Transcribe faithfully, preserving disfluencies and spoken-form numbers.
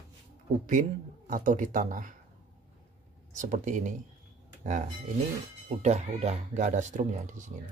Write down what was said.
ubin atau di tanah seperti ini. Nah, ini udah udah nggak ada strum ya di sini.